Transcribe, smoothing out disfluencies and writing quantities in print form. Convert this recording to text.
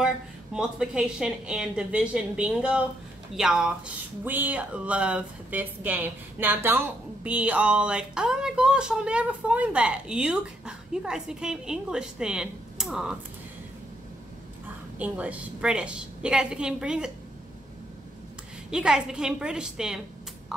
Multiplication and division bingo. Y'all, we love this game. Now, don't be all like, oh my gosh, I'll never find that. You guys became English then. Aw. English, British. You guys became British. You guys became British then.